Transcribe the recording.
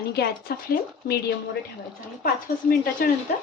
आणि गॅसचा फ्लेम मीडियमवर ठेवायचा आणि 5-5 मिनिटाच्या नंतर.